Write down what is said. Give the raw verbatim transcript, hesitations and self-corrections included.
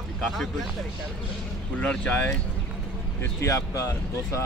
काफ़ी कुछ कुल्हड़ चाय, टेस्टी आपका डोसा।